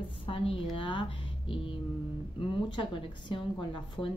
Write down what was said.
Sanidad y mucha conexión con la fuente.